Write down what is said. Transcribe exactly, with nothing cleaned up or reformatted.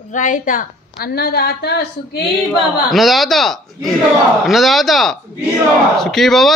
Raita Annadata Sukhibhava. Annadata Annadata Sukhibhava.